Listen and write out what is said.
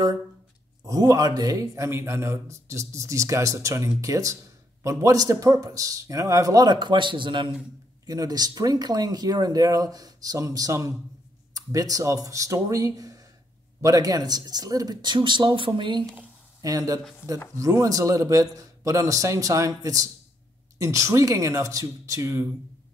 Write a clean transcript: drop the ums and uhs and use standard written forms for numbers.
Who are they? I mean, I know just these guys are turning kids, but what is their purpose? You know, I have a lot of questions, and I'm, you know, they're sprinkling here and there some bits of story, but again, it's a little bit too slow for me, and that ruins a little bit. But on the same time, it's intriguing enough to